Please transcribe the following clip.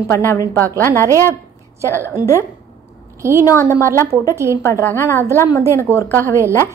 பண்ண அப்படின்னு பார்க்கலாம். நிறையா சேனல் வந்து ஈனோ அந்த மாதிரிலாம் போட்டு க்ளீன் பண்ணுறாங்க. ஆனால் அதெல்லாம் வந்து எனக்கு ஒர்க் ஆகவே இல்லை.